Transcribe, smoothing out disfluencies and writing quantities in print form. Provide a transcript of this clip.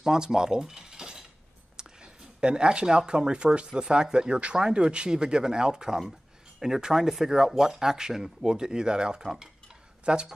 Response model. An action outcome refers to the fact that you're trying to achieve a given outcome and you're trying to figure out what action will get you that outcome. That's